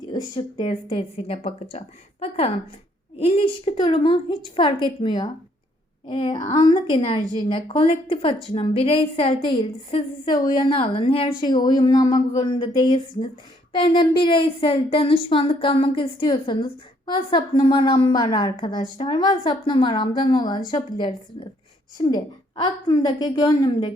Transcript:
Işık destesiyle bakacağım. Bakalım, ilişki durumu hiç fark etmiyor. Anlık enerjiyle kolektif açının, bireysel değil. Siz size uyanı alın. Her şeyi uyumlamak zorunda değilsiniz. Benden bireysel danışmanlık almak istiyorsanız WhatsApp numaram var arkadaşlar. WhatsApp numaramdan ulaşabilirsiniz. Şimdi aklımdaki, gönlümdeki